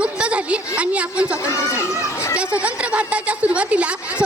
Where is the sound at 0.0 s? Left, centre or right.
Centre.